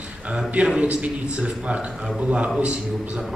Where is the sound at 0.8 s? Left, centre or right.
Right.